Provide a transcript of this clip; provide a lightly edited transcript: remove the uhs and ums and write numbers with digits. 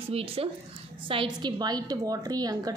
Sweets. సైడ్స్కి white watery uncut.